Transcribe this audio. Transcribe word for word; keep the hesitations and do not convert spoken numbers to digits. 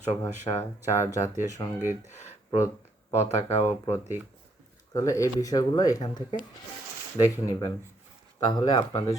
রাষ্ট্রভাষা। চার, জাতীয় সঙ্গীত, পতাকা ও প্রতীক। তাহলে এই বিষয়গুলো এখান থেকে দেখে নেবেন, তাহলে আপনাদের।